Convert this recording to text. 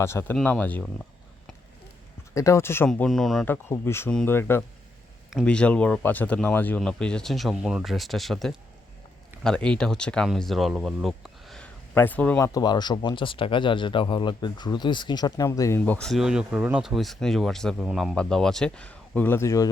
5 হাতের নামাজি ওড়না। এটা হচ্ছে সম্পূর্ণ ওড়নাটা, খুবই সুন্দর একটা বিশাল বড় 5 হাতের নামাজি ওড়না পেয়ে যাচ্ছেন সম্পূর্ণ ড্রেসটার সাথে। আর এইটা হচ্ছে কামিজের all over look. Price পড়বে মাত্র 1250 টাকা। যার যেটা ভালো লাগবে দ্রুত স্ক্রিনশট নিয়ে আমাদের ইনবক্সে যোগাযোগ করবেন, অথবা স্ক্রিনে যে হোয়াটসঅ্যাপ এবং নাম্বার দেওয়া আছে ওইগুলোতে যোগাযোগ।